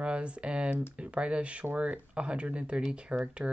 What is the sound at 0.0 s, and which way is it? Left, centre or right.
Speech, right.